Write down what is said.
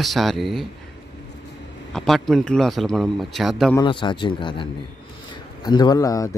ఒక్కసారి అపార్ట్మెంట్లో అసలు మనం చేద్దామన్నా సాధ్యం కాదండి. అందువల్ల.